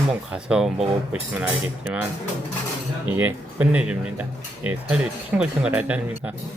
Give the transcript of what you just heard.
한번 가서 먹어보시면 알겠지만 이게 끝내줍니다. 예, 살이 탱글탱글하지 않습니까?